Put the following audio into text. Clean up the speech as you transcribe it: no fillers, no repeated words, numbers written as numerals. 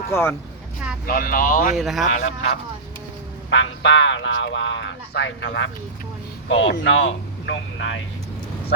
ก่อน ร้อนๆ นี่นะครับ มาแล้วครับ ปังป้าลาวา ไส้ทะลัก กรอบนอกนุ่มใน